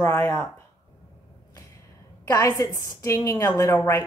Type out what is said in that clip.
Dry up. Guys, it's stinging a little right